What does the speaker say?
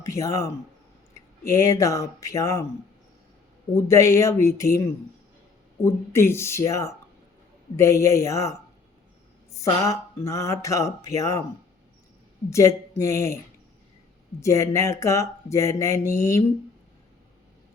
ഭ്യാം ഏതാഭ്യാം ഉദയവിധിം ഉദ്ദിശ്യ ദയയാ സ നാഥാഭ്യാം ജജ്ഞേ ജനകജനനീം.